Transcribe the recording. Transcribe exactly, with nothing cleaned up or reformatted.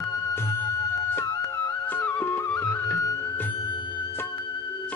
(no speech)